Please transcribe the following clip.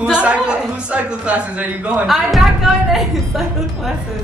Whose cycle classes are you going to? I'm not going to any cycle classes.